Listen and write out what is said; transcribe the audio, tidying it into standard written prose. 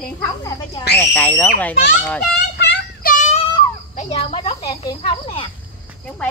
Truyền thống nè bây giờ. Cái đèn cày đó đây nè mọi người. Bây giờ mới đốt đèn truyền thống nè. Chuẩn bị.